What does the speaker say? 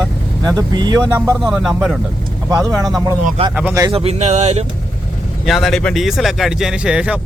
അതിനകത്ത് PO number എന്ന് പറഞ്ഞ നമ്പറുണ്ട്. അപ്പോൾ അത് വേണം നമ്മൾ നോക്കാൻ. അപ്പം ഗൈസ്, പിന്നെ ഏതായാലും ഞാൻ തന്നെ ഇപ്പം ഡീസലൊക്കെ അടിച്ചതിന് ശേഷം.